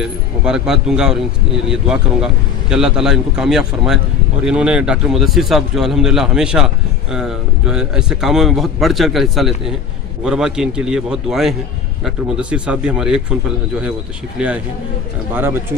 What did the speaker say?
मुबारकबाद दूंगा और इनके लिए दुआ करूंगा कि अल्लाह ताला इनको कामयाब फरमाए। और इन्होंने डॉक्टर मुदस्सिर साहब जो अल्हम्दुलिल्लाह हमेशा जो है ऐसे कामों में बहुत बढ़ चढ़ कर हिस्सा लेते हैं, गुरबा की इनके लिए बहुत दुआएं हैं। डॉक्टर मुदस्सिर साहब भी हमारे एक फ़ोन पर जो है वो तशरीफ़ ले आए हैं। 12 बच्चों।